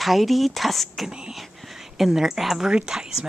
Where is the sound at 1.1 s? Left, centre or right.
Centre.